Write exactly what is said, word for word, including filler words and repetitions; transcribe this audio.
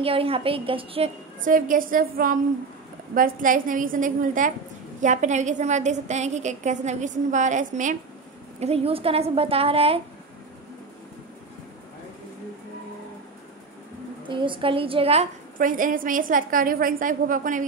और यहाँ पे gesture swift gesture from bar slice navigation देखने मिलता है। यहाँ पे नेविगेशन बार देख सकते हैं कि कैसे नेविगेशन बार है, इसमें इसे यूज़ करना से बता रहा है, तो यूज़ कर लीजिएगा फ्रेंड्स। इसमें ये सेलेक्ट कर रही हूँ friends. I hope आपको।